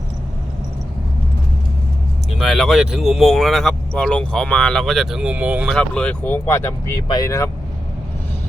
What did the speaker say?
อีกหน่อยเราก็จะถึงอุโมงค์แล้วนะครับ พอลงเขามาเราก็จะถึงอุโมงค์นะครับ เลยโค้งป้าจำปีไปนะครับ